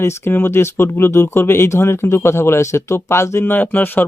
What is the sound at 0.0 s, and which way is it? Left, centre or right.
Speech, left.